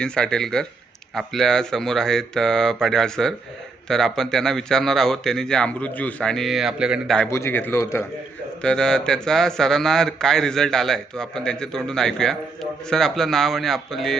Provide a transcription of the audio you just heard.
साटेलकर आपल्या समोर आहेत पड्याळ सर. तर आपण त्यांना विचारणार आहोत, त्यांनी जे अमृत ज्यूस आणि आपल्याकडे डायबोजी घेतलं होतं, तर त्याचा सरांना काय रिझल्ट आला आहे तो आपण त्यांच्या तोंडून ऐकूया. सर, आपलं नाव आणि आपली